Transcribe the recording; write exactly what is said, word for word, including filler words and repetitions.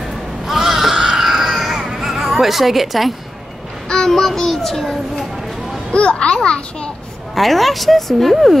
What should I get, Ty? Um, what me choose? Ooh, eyelashes. Eyelashes? Ooh.